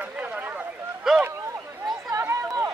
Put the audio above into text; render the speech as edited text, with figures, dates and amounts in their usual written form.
No.